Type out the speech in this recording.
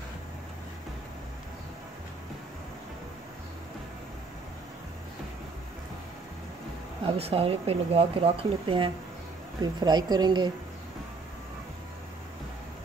अब सारे पे लगा के रख लेते हैं, फिर फ्राई करेंगे।